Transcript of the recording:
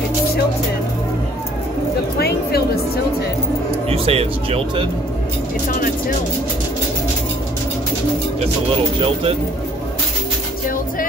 It's tilted. The playing field is tilted. You say it's jilted? It's on a tilt. It's a little jilted? Tilted?